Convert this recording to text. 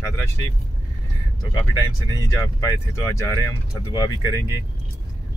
शाहदरा शरीफ। तो काफ़ी टाइम से नहीं जा पाए थे, तो आज जा रहे हैं हम, दुआ भी करेंगे।